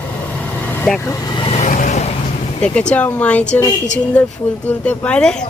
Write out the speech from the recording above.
দেখো, দেখেছো মাইচনা কি সুন্দর ফুল তুলতে পারে।